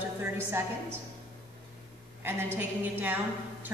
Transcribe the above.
To 30 seconds, and then taking it down.